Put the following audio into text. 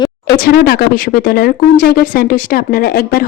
এছাড়াও ঢাকা বিশ্ববিদ্যালয়ের কোন জায়গার স্যান্ডউইচটা আপনারা একবার